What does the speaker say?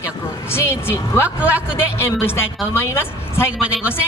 曲「新一ワクワク」で演舞したいと思います。最後までご声